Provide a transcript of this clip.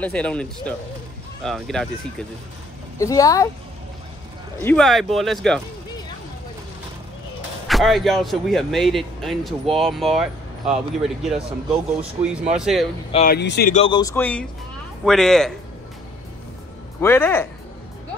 Let's head on into stuff. Get out this heat, cause is he all right? You all right, boy? Let's go. All right, y'all. So we have made it into Walmart. We get ready to get us some Go-Go Squeeze. Marcel, you see the Go-Go Squeeze? Where they at? Where they at?